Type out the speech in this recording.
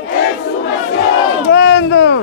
¡Exhumación! ¿Cuándo?